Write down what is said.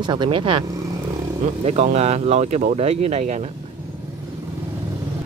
Cm ha. Để con lôi cái bộ đế dưới đây ra nữa.